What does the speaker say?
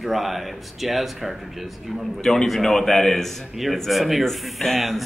Drives, Jazz cartridges. If you remember what Don't even know what that is. Some of your fans.